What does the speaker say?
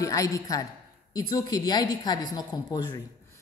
The ID card. It's okay. The ID card is not compulsory.